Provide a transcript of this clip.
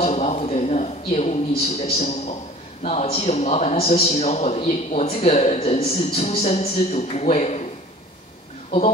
985的那业务秘书的生活。那我记得我们老板那时候形容我这个人是初生之犊不畏虎。我讲。